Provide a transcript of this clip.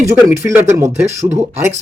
যুগের মিডফিল্ডারদের মধ্যে শুধু আরেক।